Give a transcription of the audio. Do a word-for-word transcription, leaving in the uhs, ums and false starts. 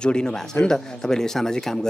जोडिनु भएको छ नि त, तपाईँले यो सामाजिक काम।